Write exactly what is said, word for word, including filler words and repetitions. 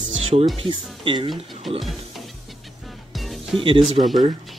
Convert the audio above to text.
Shoulder piece in. Hold on. See, it is rubber.